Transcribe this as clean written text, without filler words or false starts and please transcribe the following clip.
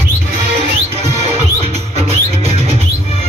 (no speech)